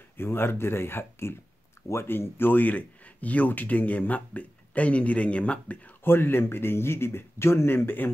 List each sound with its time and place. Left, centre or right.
0.2 s speech: left
6.0 s speech: left